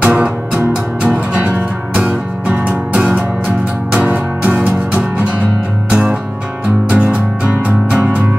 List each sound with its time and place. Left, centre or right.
0.0 s music: centre